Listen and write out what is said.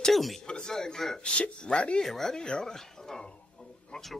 To me. What the tags at? Shit, right here, right here. Hold on. Hold on.